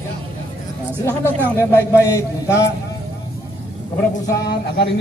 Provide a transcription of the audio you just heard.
Nah, silahkan datang dengan baik-baik, minta kepada perusahaan agar ini.